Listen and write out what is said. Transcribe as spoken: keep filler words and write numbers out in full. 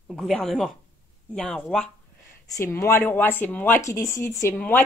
Gouvernement. Il y a un roi. C'est moi le roi, c'est moi qui décide, c'est moi.